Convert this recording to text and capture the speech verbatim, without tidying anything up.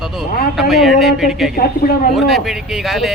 ಅದು ನಮ್ಮ ಎರಡನೇ ಬೇಡಿಕೆ ಆಗಿದೆ. ಮೂರನೇ ಬೇಡಿಕೆ ಈಗಾಗಲೇ.